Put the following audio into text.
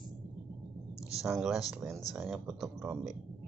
Sunglass lensanya photochromic.